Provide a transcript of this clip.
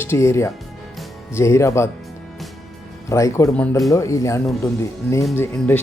Area, Zaheerabad, Raikode మండల్లో ఈ land ఉంటుంది. నేమ్.